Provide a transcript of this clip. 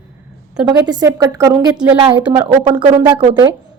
तर बघा, इथे सेप कट करून घेतलेला आहे. तुम्हाला ओपन करून दाखवते.